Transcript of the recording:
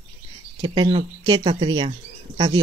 Και παίρνω και τα δύο.